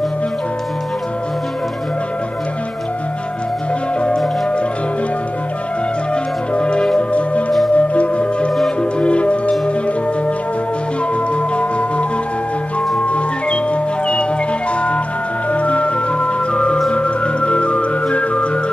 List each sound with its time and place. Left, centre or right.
6.5 s music: left
13.0 s music: left
15.5 s music: left